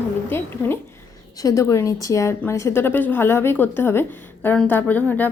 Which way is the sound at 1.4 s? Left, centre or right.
Left.